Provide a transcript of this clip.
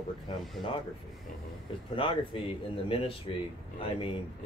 Overcome pornography. Because pornography in the ministry, I mean,